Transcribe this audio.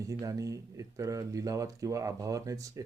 ही नाणी एकतर लिलावात किंवा अभावानेच.